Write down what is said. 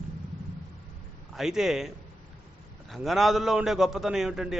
అయితే రంగనాథుల్లో ఉండే గొప్పతనం ఏమిటండి?